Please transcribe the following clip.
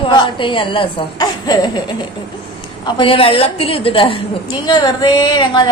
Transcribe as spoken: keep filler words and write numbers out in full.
നല്ല രസാ. അപ്പൊ പിന്നെ വെള്ളത്തിൽ ഇതിടാ. നിങ്ങൾ വെറുതെ ഞങ്ങളെ.